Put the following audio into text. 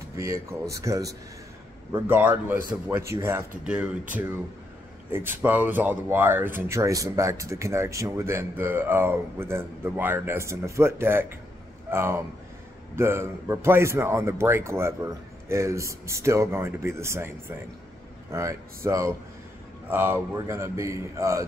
Vehicles, because regardless of what you have to do to expose all the wires and trace them back to the connection within the wire nest in the footdeck, the replacement on the brake lever is still going to be the same thing. All right, so we're going to be